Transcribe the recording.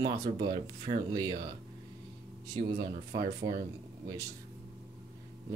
Mothra, but apparently she was on her fire form, which.